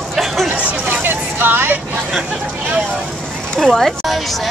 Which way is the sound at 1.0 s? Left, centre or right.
Right.